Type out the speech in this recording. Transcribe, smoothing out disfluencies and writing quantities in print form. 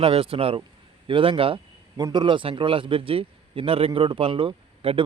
వేస్తున్నారు. ఈ విధంగా గుంటూరులో Shankar Vilas bridge, inner ring road పనులు, గడ్డి.